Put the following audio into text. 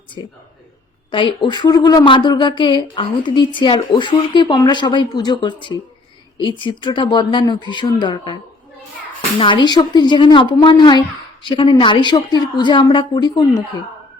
তাই অসুরগুলো মা দুর্গাকে আহুতি দিচ্ছে আর অসুরকে আমরা সবাই পুজো করছি। এই চিত্রটা বদলানো ভীষণ দরকার। নারী শক্তির যেখানে অপমান হয়, সেখানে নারী শক্তির পূজা আমরা করি কোন মুখে?